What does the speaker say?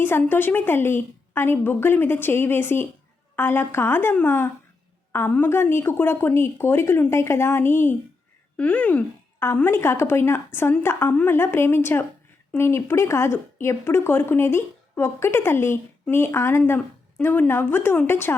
సంతోషమే తల్లి అని బుగ్గల మీద చేయి వేసి, అలా కాదమ్మా, అమ్మగా నీకు కూడా కొన్ని కోరికలుంటాయి కదా అని. అమ్మని కాకపోయినా సొంత అమ్మలా ప్రేమించావు. నేను ఇప్పుడే కాదు ఎప్పుడు కోరుకునేది ఒక్కటే తల్లి, నీ ఆనందం. నువ్వు నవ్వుతూ ఉంటే చాలు.